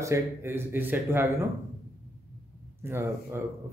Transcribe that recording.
Is said to have, you know,